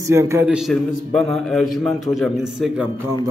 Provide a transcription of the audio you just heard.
İsteyen kardeşlerimiz bana Ercüment Hocam Instagram kanalından